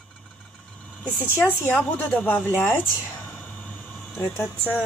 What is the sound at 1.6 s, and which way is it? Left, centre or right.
Speech, centre.